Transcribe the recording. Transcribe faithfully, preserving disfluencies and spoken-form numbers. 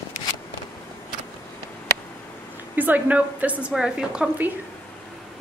He's like, nope, this is where I feel comfy.